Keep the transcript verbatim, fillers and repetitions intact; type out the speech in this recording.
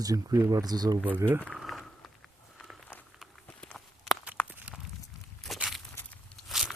Dziękuję bardzo za uwagę.